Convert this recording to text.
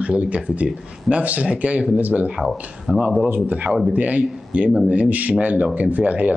خلال الكفتين. نفس الحكاية بالنسبة للحول، أنا أقدر اظبط الحول بتاعي يا اما من العين الشمال لو كان فيها هي.